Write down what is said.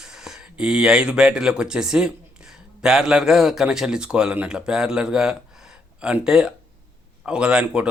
ఈ 5 బ్యాటరీలకు వచ్చేసి ప్యారలర్గా కనెక్షన్లు ఇచ్చుకోవాలన్నట్లు. ప్యారలర్గా అంటే ఒకదానికొకటి.